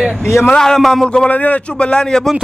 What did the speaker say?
Iyo madaxda maamul goboleedyada Jubbaland iyo Puntland.